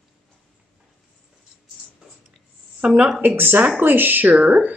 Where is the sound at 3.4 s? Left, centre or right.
Right.